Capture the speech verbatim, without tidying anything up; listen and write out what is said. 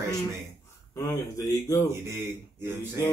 Trash man. Okay, there you go. You dig? You know what I'm saying?